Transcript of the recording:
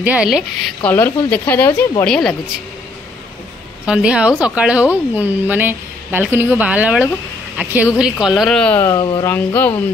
ସନ୍ଧ୍ୟା ହେଲେ କଲରଫୁଲ୍ ଦେଖାଯାଉଛି, ବଢ଼ିଆ ଲାଗୁଛି। ସନ୍ଧ୍ୟା ହଉ ସକାଳ ହଉ, ମାନେ ବାଲକୁନିକୁ ବାହାରିଲା ବେଳକୁ ଆଖି ଆଗକୁ ଖାଲି କଲର୍ ରଙ୍ଗ।